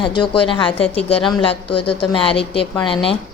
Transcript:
જો કોઈને હાથેથી ગરમ લાગતું હોય તો તમે આ રીતે પણ એને.